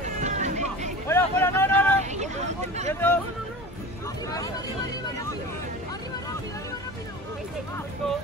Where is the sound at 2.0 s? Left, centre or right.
Right.